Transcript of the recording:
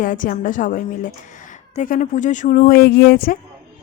আছি আমরা সবাই মিলে। তো এখানে পুজো শুরু হয়ে গিয়েছে।